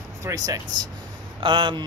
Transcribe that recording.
Three sets.